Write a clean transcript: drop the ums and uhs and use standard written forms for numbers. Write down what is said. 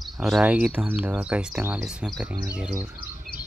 और आएगी तो हम दवा का इस्तेमाल इसमें करेंगे ज़रूर।